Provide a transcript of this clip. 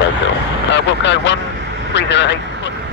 Wilco 1308.